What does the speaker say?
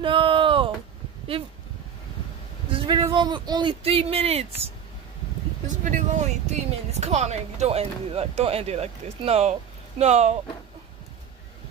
No. If this video is only 3 minutes. This video is only 3 minutes. Come on, Randy, don't end it like this. No, no.